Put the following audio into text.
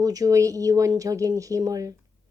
우주의 이원적인 힘을.